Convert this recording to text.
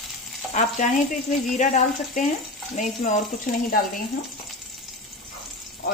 आप चाहें तो इसमें जीरा डाल सकते हैं, मैं इसमें और कुछ नहीं डाल रही हूँ।